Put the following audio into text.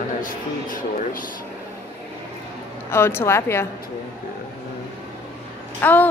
As food source. Oh, tilapia. Tilapia. Oh.